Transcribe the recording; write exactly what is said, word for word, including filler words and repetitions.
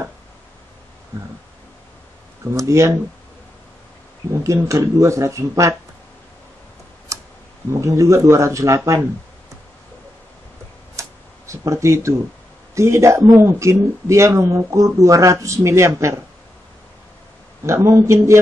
Nah, kemudian mungkin kali dua seratus empat, mungkin juga dua ratus delapan. Seperti itu. Tidak mungkin dia mengukur dua ratus miliampere. Nggak mungkin dia.